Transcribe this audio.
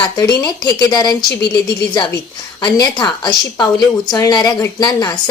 तातडीने ठेकेदारांची बिले दिली जावीत, अन्यथा अशी पावले उचलणाऱ्या घटनांना.